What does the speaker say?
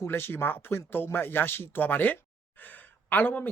ခုလက်ရှိမှာအဖွင့်3မှတ်ရရှိသွားပါတယ်။အားလုံးပဲ။